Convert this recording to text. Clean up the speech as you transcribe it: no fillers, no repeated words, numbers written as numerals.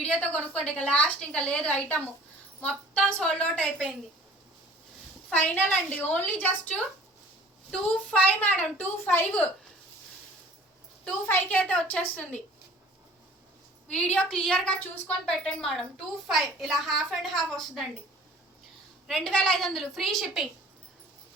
వీడియోతో కొనుక్కోండి. ఇక లాస్ట్, ఇంకా లేదు ఐటమ్, మొత్తం సోల్డ్ అవుట్ అయిపోయింది. ఫైనల్ అండి, only just 25 madam, 25, 25కి అయితే వచ్చేస్తుంది. వీడియో క్లియర్గా చూసుకొని పెట్టండి మేడం. 25, ఇలా half and half వస్తుందండి. 2500, free shipping.